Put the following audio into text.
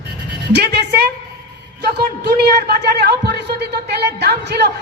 যে দেশে যখন দুনিয়ার বাজারে অপরিশোধিত তেলের দাম ছিল